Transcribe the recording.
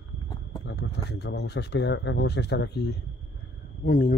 La puerta central. Vamos a esperar, vamos a estar aquí un minuto.